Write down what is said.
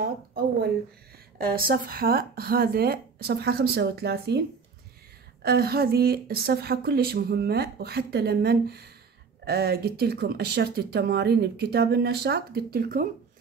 أول صفحة، هذا صفحة 35. هذه الصفحة كلش مهمة، وحتى لما قلت لكم أشرت التمارين بكتاب النشاط قلت لكم.